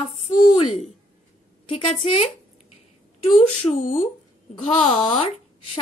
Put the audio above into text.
ফুল। ঠিক আছে? টুসু ঘর।